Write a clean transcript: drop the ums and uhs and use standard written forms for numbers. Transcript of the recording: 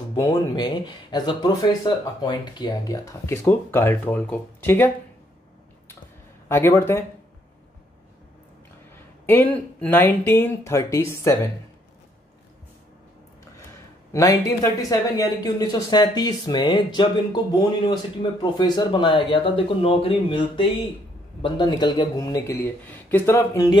Bone में as a professor appoint किया गया था। किसको? कार्ल ट्रॉल को। ठीक है, आगे बढ़ते हैं। इन 1937 यानी कि 1937 में जब इनको बोन यूनिवर्सिटी में प्रोफेसर बनाया गया था, देखो नौकरी मिलते ही बंदा निकल गया घूमने के लिए। किस तरफ? इंडिया।